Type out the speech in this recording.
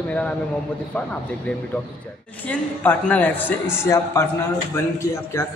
मेरा नाम है मोहम्मद इरफान, आप देख रहे हैं MD talking channel. Partner app से, इससे आप पार्टनर बन के आप क्या।